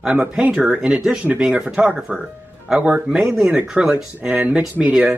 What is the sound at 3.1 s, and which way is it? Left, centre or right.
Speech, centre.